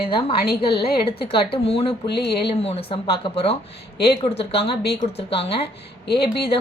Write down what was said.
கணிதம் அணிகளில் எடுத்துக்காட்டு 3.73 சம் பார்க்க போகிறோம். ஏ கொடுத்துருக்காங்க, பி கொடுத்துருக்காங்க. AB the.